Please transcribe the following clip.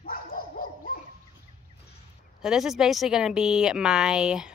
So this is basically going to be my